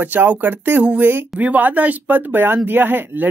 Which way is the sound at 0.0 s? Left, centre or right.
Right.